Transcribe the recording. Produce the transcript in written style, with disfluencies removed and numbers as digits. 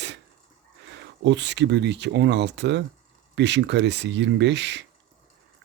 32 bölü 2 16. 5'in karesi 25.